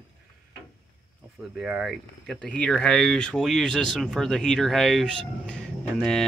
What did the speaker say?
Hopefully it'll be all right. Got the heater hose. We'll use this one for the heater hose. And then